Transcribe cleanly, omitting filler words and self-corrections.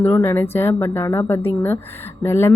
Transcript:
நினச்சேன். பட் ஆனால் பார்த்திங்கன்னா எல்லாமே.